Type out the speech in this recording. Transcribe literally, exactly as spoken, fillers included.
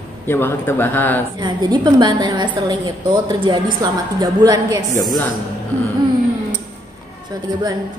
Yang bakal kita bahas. Nah, jadi pembantaian Westerling itu terjadi selama tiga bulan, guys. Tiga bulan. Hmm. Selama tiga bulan.